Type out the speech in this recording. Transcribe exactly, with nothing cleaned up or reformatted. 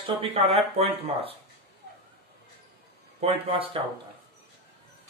Topic आ रहा है point mass. Point mass क्या होता है?